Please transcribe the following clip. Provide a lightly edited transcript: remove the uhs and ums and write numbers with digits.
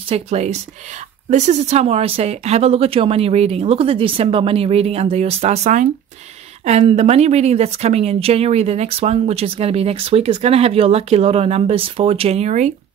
Take place. This is a time where I say, have a look at your money reading. Look at the December money reading under your star sign. And the money reading that's coming in January, the next one, which is going to be next week, is going to have your lucky lotto numbers for January.